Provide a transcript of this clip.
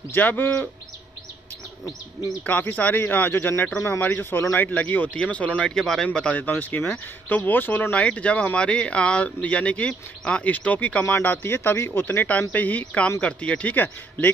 जब काफ़ी सारी जो जनरेटर में हमारी जो सोलोनाइट लगी होती है, मैं सोलोनाइट के बारे में बता देता हूँ इसकी मैं, तो वो सोलोनाइट जब हमारी यानी कि स्टॉप की कमांड आती है तभी उतने टाइम पे ही काम करती है, ठीक है।